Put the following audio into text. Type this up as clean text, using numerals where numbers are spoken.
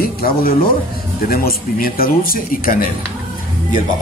Clavo de olor, tenemos pimienta dulce y canela. Y el